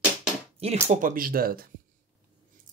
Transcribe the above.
И легко побеждают.